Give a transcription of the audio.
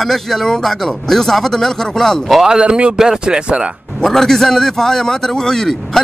Meesha yaalla inuu dhex galo ayuu saxaafadda meel kore kula hadla. Oo adeer, miyuu beer jilicsanaa? War dharkiisaa nadiif ahaaya, maantana wuxuu yidhi.